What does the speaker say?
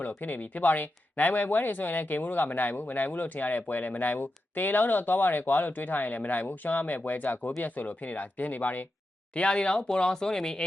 မလို့ဖြစ်နေပြီဖြစ်ပါတယ်။နိုင်ပွဲပွဲတွေဆိုရင်လည်းဂိမ်းမှုတို့ကမနိုင်ဘူးမနိုင်ဘူးလို့ထင်ရတဲ့ပွဲလည်းမနိုင်ဘူး။တေလောက်တော့သွားပါတယ်ကွာလို့တွေးထားရင်လည်းမနိုင်ဘူး။ရှောင်းရမယ့်ပွဲကြဂိုးပြတ်ဆိုလို့ဖြစ်နေတာဖြစ်နေပါတယ်။ဒီဟာဒီတော့ပိုတော်ဆိုးနေပြီ။